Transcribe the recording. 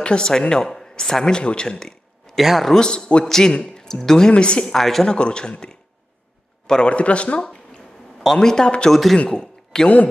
ସୈନ୍ୟ ସାମିଲ ହେଉଛନ୍ତି। ଏହା ରୁଷ ଓ ଚୀନ ଦୁହେଁ ମିଶି ଆୟୋଜନ କରୁଛନ୍ତି। ପରବର୍ତ୍ତୀ ପ୍ରଶ୍ନ, ଅମିତାଭ ଚୌଧୁରୀଙ୍କୁ କେଉଁ